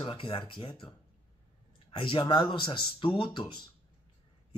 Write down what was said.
Va a quedar quieto. Hay llamados astutos.